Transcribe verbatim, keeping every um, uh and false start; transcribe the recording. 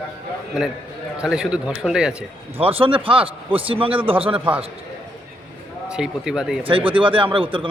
মানে তাহলে শুধু ধর্ষণটাই আছে? ধর্ষণে ফার্স্ট, পশ্চিমবঙ্গে তো ধর্ষণে ফার্স্ট। সেই প্রতিবাদেই সেই প্রতিবাদে আমরা উত্তর।